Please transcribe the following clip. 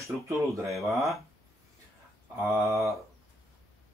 Štruktúru dreva a.